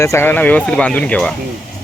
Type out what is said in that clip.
त्या सगळ्यांना व्यवस्थित बांधून घ्यावा.